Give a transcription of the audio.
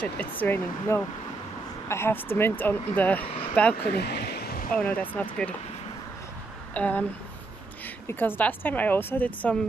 It's raining. No, I have the mint on the balcony. Oh no, that's not good. Because last time I also did some